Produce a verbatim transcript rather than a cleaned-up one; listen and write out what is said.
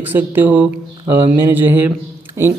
देख सकते हो आ, मैंने जो है इन।